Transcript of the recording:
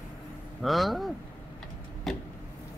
Huh?